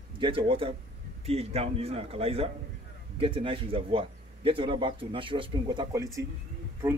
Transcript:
Get your water pH down using an alkalizer. Get a nice reservoir. Get your water back to natural spring water quality. Prone.